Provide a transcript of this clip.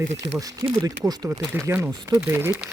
Такі важкі, будуть коштувати 99.